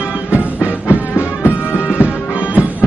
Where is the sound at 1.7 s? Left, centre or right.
Left.